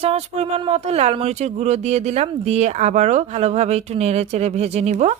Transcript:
চামচ পরিমাণ মতো লাল মরিচের গুঁড়ো দিয়ে দিলাম। দিয়ে আবারও ভালোভাবে একটু নেড়ে চেড়ে ভেজে নিব।